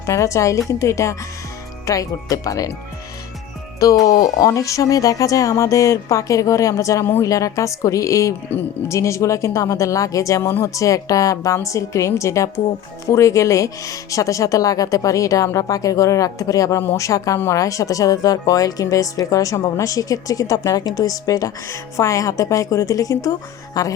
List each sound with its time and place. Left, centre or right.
0.0 s a woman's voice: left
4.1 s speech: left
7.0 s speech: left
7.3 s speech: left
8.5 s speech: left
8.9 s a woman's voice: left